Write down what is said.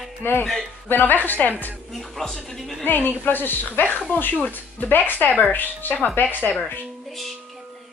Nee. Ik ben al weggestemd. Nienke Plas zit er niet meer in. Nee, Nienke Plas is weggebonjourd. De backstabbers. Zeg maar backstabbers.